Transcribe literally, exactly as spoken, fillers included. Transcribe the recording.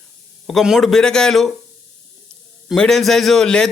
ఒక మూడు బీరకాయలు మీడియం సైజు లేత.